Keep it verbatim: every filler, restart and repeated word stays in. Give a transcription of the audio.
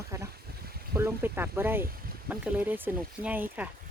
ค่ะเนาะ คนลงไปตัดบ่ได้ มันก็เลยได้สนุกใหญ่ค่ะ